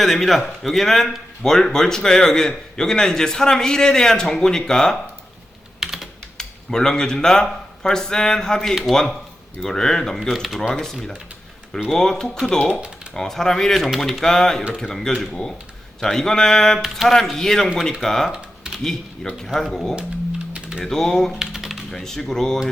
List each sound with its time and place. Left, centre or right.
0.0 s speech: centre
5.8 s computer keyboard: centre
6.3 s speech: centre
10.2 s speech: centre
11.9 s speech: centre
13.8 s speech: centre
20.5 s typing: centre
20.8 s speech: centre
21.3 s typing: centre
22.0 s speech: centre